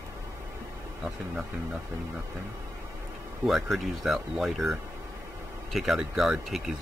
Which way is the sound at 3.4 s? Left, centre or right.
Centre.